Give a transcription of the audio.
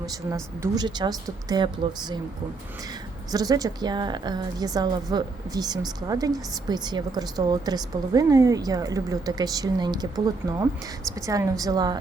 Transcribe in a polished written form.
Що в нас дуже часто тепло взимку. Зразочок я в'язала в 8 складень, спиці я використовувала 3,5, я люблю таке щільненьке полотно. Спеціально взяла